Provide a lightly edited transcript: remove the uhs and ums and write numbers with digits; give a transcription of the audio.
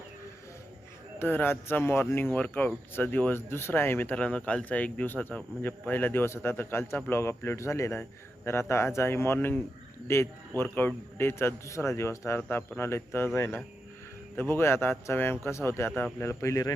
तर आजचा मॉर्निंग वर्कआउटचा दिवस दुसरा आहे मित्रांनो. कालचा एक दिवसाचा म्हणजे पहिला दिवस होता, तर कालचा ब्लॉग अपलोड झालेला आहे. तर आता आज आहे morning day workout डेचा दुसरा दिवस. तर आता आपण आलो तळजाईला. तर बघूया आता आजचा व्यायाम कसा होतो. आता आपल्याला पहिली.